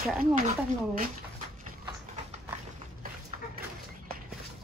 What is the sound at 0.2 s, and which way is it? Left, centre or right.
Speech, right.